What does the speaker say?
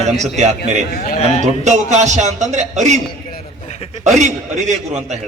ಅನ್ಸುತ್ತೆ ಆತ್ಮೇಲೆ ನಮ್ಗೆ ದೊಡ್ಡ ಅವಕಾಶ ಅಂತಂದ್ರೆ ಅರಿವು, ಅರಿವು, ಅರಿವೇ ಗುರು ಅಂತ.